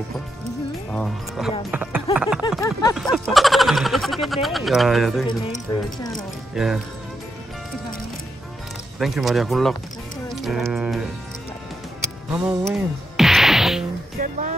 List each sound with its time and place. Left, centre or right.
0.9 s speech: centre
2.1 s a sound: centre
2.6 s a sound: centre
3.0 s speech: centre
6.5 s speech: centre
9.0 s speech: centre
10.3 s music: centre
12.3 s speech: centre
12.7 s music: centre
14.1 s music: right